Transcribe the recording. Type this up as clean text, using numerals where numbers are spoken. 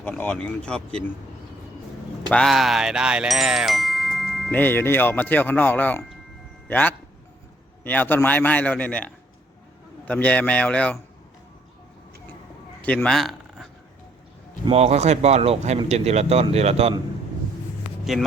อ่อนๆอย่างนี้มันชอบกิน ไปได้แล้ว นี่อยู่นี่ออกมาเที่ยวข้างนอกแล้ว ยักษ์ นี่เอาต้นไม้มาให้แล้วเนี่ย ตำแยแมวแล้ว กินมะ โมค่อยๆป้อนลูกให้มันกินทีละต้นทีละต้น กิน